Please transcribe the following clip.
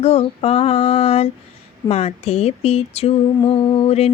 ગોપાલ. માથે પીછું મોર.